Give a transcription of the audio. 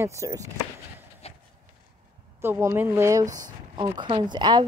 Answers. The woman lives on Kearns Avenue.